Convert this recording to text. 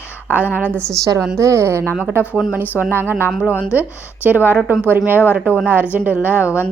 அதனால் அந்த சிஸ்டர் வந்து நம்மக்கிட்ட ஃபோன் பண்ணி சொன்னாங்க. நம்மளும் வந்து சரி வரட்டும், பொறுமையாகவே வரட்டும், ஒன்றும் அர்ஜென்ட் இல்லை. வந்து.